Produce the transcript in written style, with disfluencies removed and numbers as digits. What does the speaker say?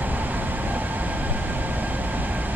(no speech)